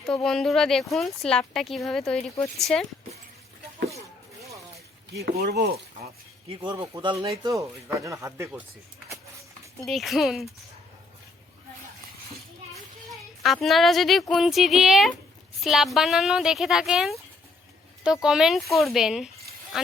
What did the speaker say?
তো বন্ধুরা দেখুন স্ল্যাবটা কিভাবে তৈরি করছে। কি করব, কি করব, কোদাল নেই তো, তার জন্য হাত দিয়ে করছি। দেখুন, আপনারা যদি কুঞ্চি দিয়ে স্ল্যাব বানানো দেখে থাকেন তো কমেন্ট করবেন।